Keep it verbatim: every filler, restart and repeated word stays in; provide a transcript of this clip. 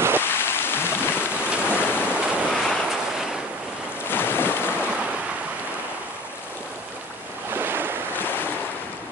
(no speech)